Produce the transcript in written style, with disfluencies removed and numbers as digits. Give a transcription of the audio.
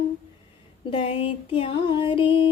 दैत्यारी।